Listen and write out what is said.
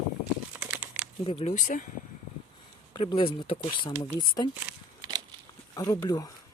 Дивлюся, приблизно таку ж саму відстань. Роблю.